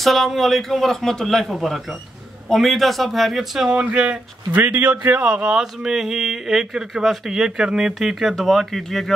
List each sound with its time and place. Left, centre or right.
0.0 s a man's voice: centre
3.6 s a man's voice: centre
5.3 s speech: centre